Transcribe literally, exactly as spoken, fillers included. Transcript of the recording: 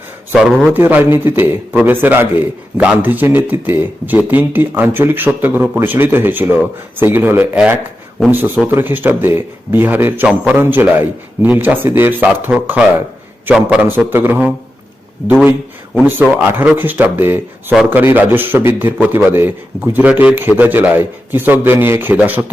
সর্বভারতীয় রাজনীতিতে প্রবেশের আগে গান্ধীজির নেতৃত্বে যে তিনটি আঞ্চলিক সত্যাগ্রহ পরিচালিত হয়েছিল, সেগুলি হল: এক, উনিশশো সতেরো খ্রিস্টাব্দে বিহারের চম্পারণ জেলায় নীল চাষিদের স্বার্থ রক্ষার চম্পারণ সত্যাগ্রহ। দুই, উনিশশো আঠারো খ্রিস্টাব্দে সরকারি রাজস্ব বৃদ্ধির প্রতিবাদে গুজরাটের খেদা জেলায় কৃষকদের নিয়ে খেদা সত্যাগ্রহ।